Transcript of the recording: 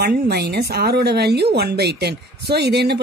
1 minus ஆரோட value 1 by 10. So இது என்ன?